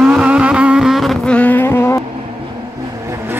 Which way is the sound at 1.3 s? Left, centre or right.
Left.